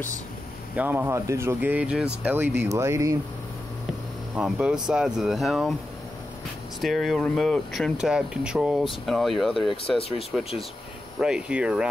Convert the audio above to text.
Yamaha digital gauges, LED lighting on both sides of the helm, stereo remote, trim tab controls, and all your other accessory switches right here around.